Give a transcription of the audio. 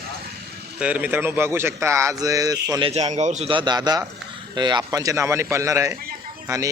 तर मित्रांनो, बघू शकता, आज सोन्याच्या अंगावर सुद्धा दादा आप्पांच्या नावाने पळणार आहे आणि.